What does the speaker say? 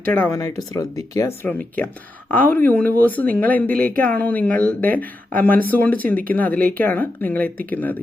ആവാനായിട്ട് ശ്രദ്ധിക്കുക, ശ്രമിക്കുക. ആ ഒരു യൂണിവേഴ്സ് നിങ്ങൾ എന്തിലേക്കാണോ നിങ്ങളുടെ മനസ്സുകൊണ്ട് ചിന്തിക്കുന്നത് അതിലേക്കാണ് നിങ്ങളെ എത്തിക്കുന്നത്.